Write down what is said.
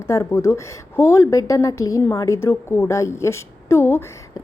ಇರ್ಬೋದು, hole ಬೆಡ್ಡನ್ನು clean ಮಾಡಿದರೂ ಕೂಡ ಎಷ್ಟು.